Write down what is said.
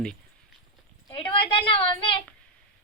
ఎటు పోతున్నా మమ్మీ?